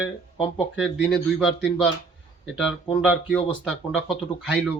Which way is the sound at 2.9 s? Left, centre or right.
Centre.